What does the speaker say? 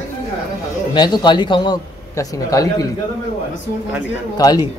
मैं तो काली खाऊंगा। क्या सीन है? काली पीली? काली।